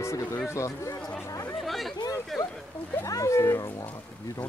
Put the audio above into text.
Look at there's a. They are walking. You don't.